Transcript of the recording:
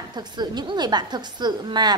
Thực sự, những người bạn thực sự mà.